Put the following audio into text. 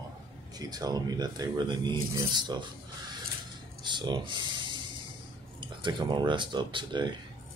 Keep telling me that they really need me and stuff. So I think I'm gonna rest up today.